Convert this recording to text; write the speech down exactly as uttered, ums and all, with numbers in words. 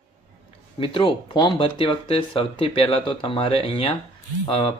મિત્રો, ફોર્મ ભરતી વખતે સૌથી પહેલાં તો તમારે અહીંયા.